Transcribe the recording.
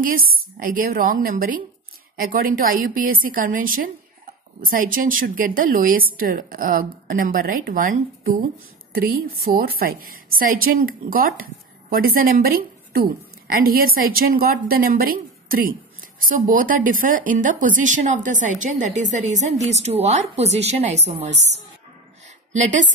Is I gave wrong numbering. According to IUPAC convention, side chain should get the lowest number, right? 1, 2, 3, 4, 5. Side chain got, what is the numbering? 2. And here side chain got the numbering 3. So both are differ in the position of the side chain. That is the reason these two are position isomers. Let us